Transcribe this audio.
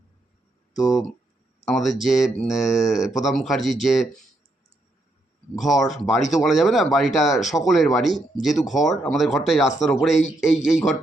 তো আমাদের যে প্রতাপ মুখার্জির যে ঘর, বাড়ি তো বলা যাবে না, বাড়িটা সকলের বাড়ি, যেহেতু ঘর, আমাদের ঘরটাই রাস্তার ওপরে, এই এই এই ঘর।